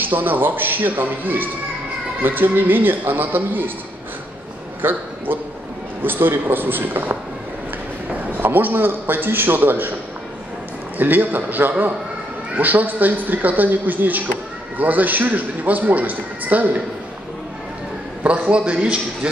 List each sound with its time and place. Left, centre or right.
0.0 s a man's voice: right
4.8 s a man's voice: right
11.0 s a man's voice: right
18.2 s a man's voice: right